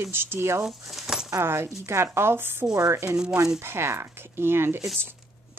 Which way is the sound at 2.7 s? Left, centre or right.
Right.